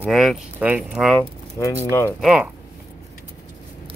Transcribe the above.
Red Steakhouse tonight.